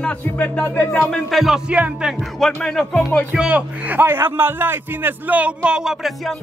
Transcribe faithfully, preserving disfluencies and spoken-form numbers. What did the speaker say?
Si verdaderamente lo sienten, o al menos como yo. I have my life in slow mo, apreciando.